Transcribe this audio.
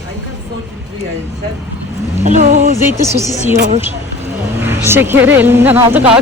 Hello, Zeyd de sosis yiyor. Şekeri elinden aldık.